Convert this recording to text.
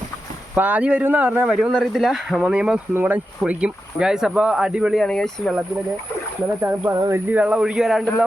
പാതി വരുമെന്നാ പറഞ്ഞാൽ വരുമെന്ന് അറിയത്തില്ല. വന്നു കഴിയുമ്പോൾ ഒന്നും കൂടെ കുളിക്കും ഗൈസ്. അപ്പോൾ അടിപൊളിയാണ് ഗൈസ്. വെള്ളത്തിലൊക്കെ നല്ല തണുപ്പാണ്. വലിയ വെള്ളം ഒഴുകി വരാണ്ടിരുന്നാൽ.